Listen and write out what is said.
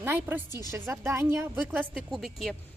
Найпростіше завдання – викласти кубики.